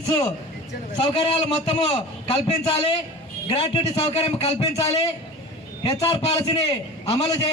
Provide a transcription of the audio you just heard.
సౌకర్యాలు మొత్తము కల్పించాలి, గ్రాట్యుటీ సౌకర్యం కల్పించాలి, హెచ్ఆర్ పాలసీని అమలు చేయాలి.